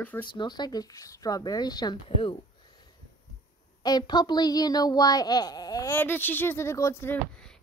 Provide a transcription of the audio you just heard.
It smells like a strawberry shampoo. And probably you know why. And she just go to the.